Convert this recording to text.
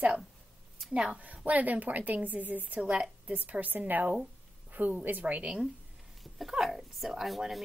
So now, one of the important things is to let this person know who is writing the card. So I want to